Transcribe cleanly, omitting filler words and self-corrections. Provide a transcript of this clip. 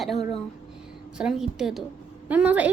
Dah orang. Seram kita tu. Memang saya.